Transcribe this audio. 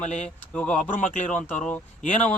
ಇವಾಗ ಒಬ್ರು ಮಕ್ಳು ಇರುವಂಥವ್ರು ಏನೋ.